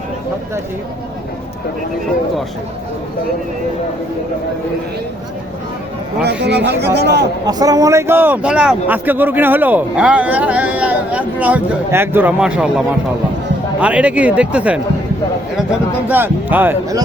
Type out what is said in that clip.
87। আসসালামু আলাইকুম। আজকে গরু কিনা হলো? এক জোড়া, মাশাআল্লাহ মাশাআল্লাহ। আর এটা কি দেখতেছেন? হ্যাঁ।